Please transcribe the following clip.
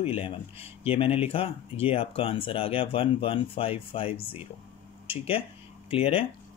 11। ये मैंने लिखा, ये आपका आंसर आ गया 11550। ठीक है, क्लियर है।